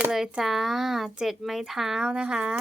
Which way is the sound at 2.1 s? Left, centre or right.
Centre.